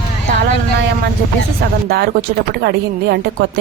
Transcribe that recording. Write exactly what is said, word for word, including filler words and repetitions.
తాళాలు ఉన్నాయమ్మా అని చెప్పేసి సగం దారికి వచ్చేటప్పటికి అడిగింది. అంటే కొత్త.